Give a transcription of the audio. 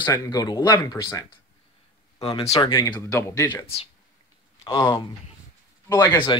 And go to 11%, and start getting into the double digits. But like I said,